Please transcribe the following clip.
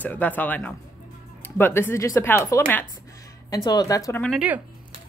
So that's all I know. But this is just a palette full of mattes. And so that's what I'm gonna do.